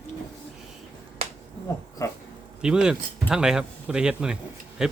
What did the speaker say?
โอ้ครับ ฝีมือทางไหนครับผู้ใดเฮ็ดมื้อนี้